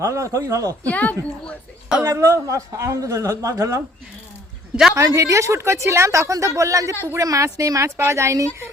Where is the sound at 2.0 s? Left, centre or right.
Right.